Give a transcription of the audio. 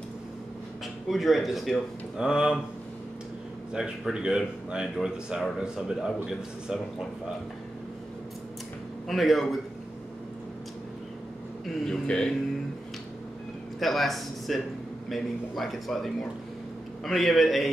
What would you rate this deal? It's actually pretty good. I enjoyed the sourness of it. I will give this a 7.5. I'm gonna go with. You okay? That last sip made me like it slightly more. I'm gonna give it a.